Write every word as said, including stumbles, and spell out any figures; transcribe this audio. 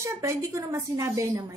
Siyempre, hindi ko naman sinabi na may